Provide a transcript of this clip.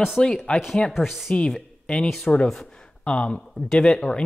Honestly, I can't perceive any sort of divot or any